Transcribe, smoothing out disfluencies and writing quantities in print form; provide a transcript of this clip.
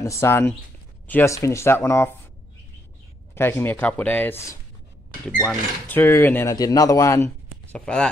In the sun. Just finished that one off. Taking me a couple of days. I did 1, 2, and then I did another one. Stuff like that.